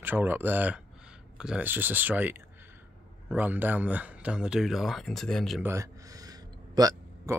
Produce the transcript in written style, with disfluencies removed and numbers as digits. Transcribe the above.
Controller up there, because then it's just a straight run down the doodah into the engine bay. But got